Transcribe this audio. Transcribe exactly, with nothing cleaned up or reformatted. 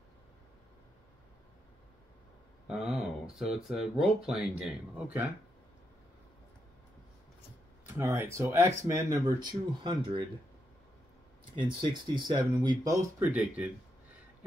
Oh, so it's a role-playing game. Okay. All right, so X-Men number two hundred sixty-seven. We both predicted.